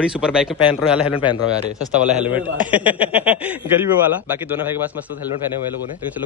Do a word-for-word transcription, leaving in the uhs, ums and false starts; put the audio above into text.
Super bike में पहन रहा हूँ, हेलमेट पहन रहा हूँ यार, सस्ता वाला हेलमेट गरीबों वाला। बाकी दोनों भाई के पास मस्त हेलमेट पहने हुए लोगों ने। लेकिन चलो।